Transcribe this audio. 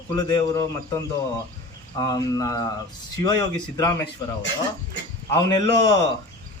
ಕುಲದೇವರು ಮತ್ತೊಂದು ಶಿವಯೋಗಿ ಸಿದ್ದರಾಮೇಶ್ವರ ಅವರು ಅವನೆಲ್ಲೋ.